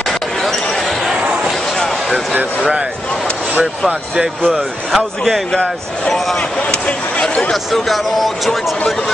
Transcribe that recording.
That's right. Red Fox, J Bug. How was the game, guys? I think I still got all joints and ligaments.